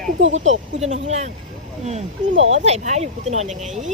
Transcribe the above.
กูกลัวกูตกกูจะนอนข้างล่าง อืม มึงบอกว่าใส่ผ้าอยู่กูจะนอนยังไง